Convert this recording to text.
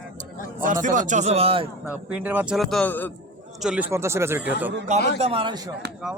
Jersey বাচ্চা আছে ভাই। না, প্রিন্টের বাচ্চা হলে তো 40-50-এ বেচা বিক্রি হতো। গাবের দাম 250।